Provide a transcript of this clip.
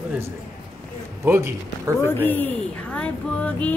What is it? Boogie. Perfect name. Boogie. Hi, Boogie.